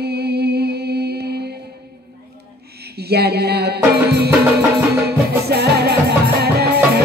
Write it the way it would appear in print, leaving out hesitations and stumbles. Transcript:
Ya Nabi salam.